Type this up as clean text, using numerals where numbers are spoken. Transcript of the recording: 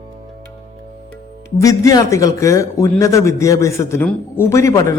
വിദ്യാർത്ഥികൾക്ക് ഉന്നത വിദ്യാഭ്യാസത്തിനും ഉപരിപഠന.